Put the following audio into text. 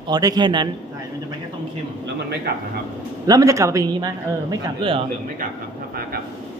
อ๋อได้แค่นั้น ใช่มันจะไปแค่ส้มเข้ม แล้วมันไม่กลับนะครับ แล้วมันจะกลับมาเป็นอย่างนี้ไหมเออไม่กลับด้วยเหรอ เหลืองไม่กลับครับ ถ้าฟ้ากลับ